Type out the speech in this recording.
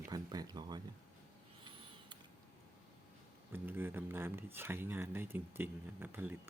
1800 เป็นเรือดำน้ำที่ใช้งานได้จริงๆและผลิต